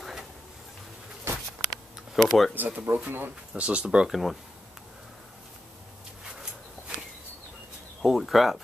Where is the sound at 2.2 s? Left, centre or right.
Centre.